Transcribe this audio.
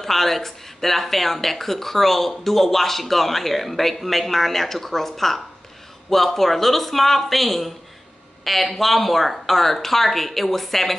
Products that I found that could curl, do a wash and go on my hair and make my natural curls pop. Well, for a little small thing at Walmart or Target, it was